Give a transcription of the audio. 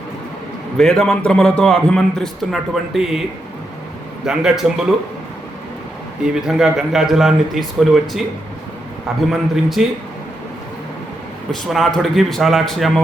వేదమంత్రములతో అభిమంత్రిస్తున్నటువంటి గంగ చెంబులు ఈ విధంగా గంగాజలాన్ని తీసుకొని వచ్చి అభిమంత్రించి విశ్వనాథుడికి, విశాలాక్షి అమ్మ.